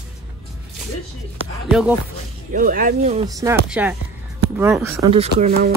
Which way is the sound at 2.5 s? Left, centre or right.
Right.